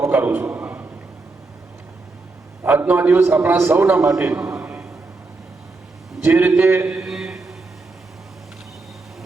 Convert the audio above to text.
કરું છું. આજનો આ દિવસ આપણા સૌના માટે જે રીતે.